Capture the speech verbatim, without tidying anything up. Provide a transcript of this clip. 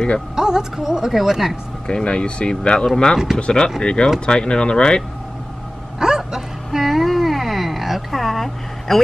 You go. Oh, that's cool. Okay, what next? Okay, now you see that little mount. Twist it up. There you go. Tighten it on the right. Oh, hey, okay. And we